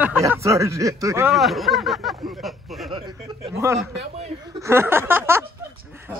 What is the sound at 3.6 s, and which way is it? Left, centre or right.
Speech, centre.